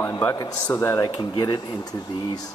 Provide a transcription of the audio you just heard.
Buckets so that I can get it into these.